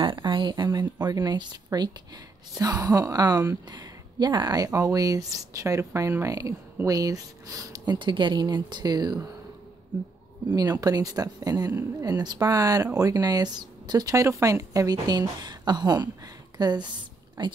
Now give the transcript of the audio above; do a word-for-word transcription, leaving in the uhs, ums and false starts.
I am an organized freak. So, um, yeah, I always try to find my ways into getting into, you know, putting stuff in, in, in a spot, organized, just try to find everything a home, 'cause I